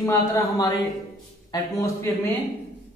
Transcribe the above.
मात्रा हमारे एटमॉस्फेयर में।